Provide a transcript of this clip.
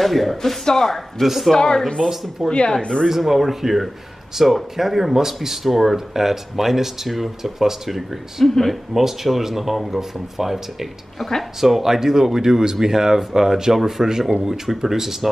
Caviar. The star. The star, the most important thing. The reason why we're here. So caviar must be stored at -2 to +2 degrees, right? Most chillers in the home go from 5 to 8. Okay. So ideally what we do is we have gel refrigerant, which we produce. It's not